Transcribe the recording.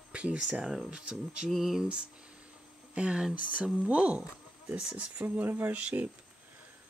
Piece out of some jeans and some wool. This is from one of our sheep.